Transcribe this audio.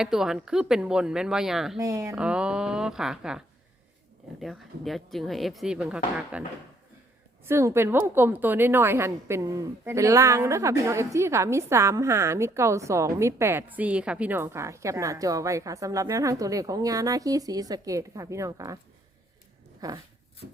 ตัวหันคือเป็นบนแม่นบ่ยา แมน อ๋อค่ะค่ะ เดี๋ยวจึงให้ FC เบิ่งคักๆกัน ซึ่งเป็นวงกลมตัวน้อยๆหันเป็นล่างนะคะพี่น้อง FC ค่ะ มี35มี92มี84ค่ะ พี่น้องค่ะ แคปหน้าจอไว้ค่ะสำหรับแนวทางตัวเลขของยานาคีศรีสะเกษค่ะ พี่น้องค่ะ ค่ะ